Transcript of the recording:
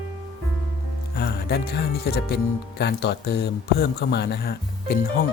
ด้านข้างนี่ก็จะเป็นการต่อเติมเพิ่มเข้ามานะฮะ เป็นห้อง